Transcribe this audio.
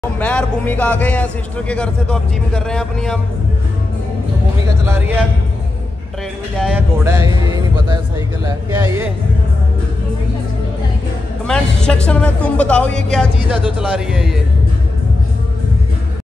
तो मैं और भूमिका आ गए हैं सिस्टर के घर से, तो अब जिम कर रहे हैं अपनी हम। तो भूमिका चला रही है, ट्रेडमिल आया, घोड़ा है ये नहीं पता है, साइकिल है, क्या है ये? कमेंट सेक्शन में तुम बताओ ये क्या चीज़ है जो चला रही है ये।